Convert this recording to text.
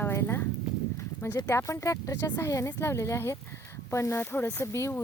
लावायला. म्हणजे त्या पण ट्रॅक्टरच्या साह्यानेच लावलेल्या आहेत, पण थोडंसं बी.